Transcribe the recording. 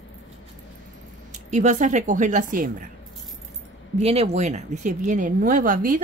Y vas a recoger la siembra. Viene buena, dice, viene nueva vida.